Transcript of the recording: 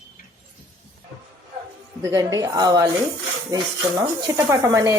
ఇదిగండి ఆవాలు వేసుకున్నాం. చిటపటమనే.